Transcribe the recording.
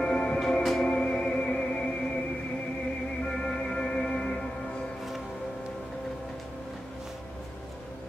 (no speech)